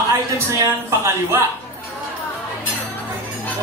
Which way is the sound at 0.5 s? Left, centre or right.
Right.